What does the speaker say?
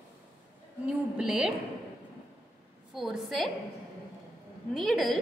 New blade, forceps, needle.